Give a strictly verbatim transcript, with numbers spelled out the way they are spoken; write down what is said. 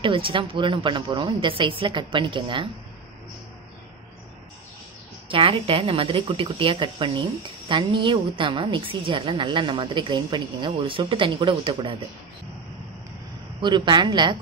வச்சு தான் பூரணம் பண்ண போகிறோம். இந்த சைஸில் கட் பண்ணிக்கோங்க. கேரட்டை இந்த மாதிரி குட்டி குட்டியாக கட் பண்ணி தண்ணியே ஊற்றாமல் மிக்சி ஜாரில் நல்லா அந்த மாதிரி கிரைண்ட் பண்ணிக்கோங்க. ஒரு சொட்டு தண்ணி கூட ஊற்றக்கூடாது. ஒரு பேனில்.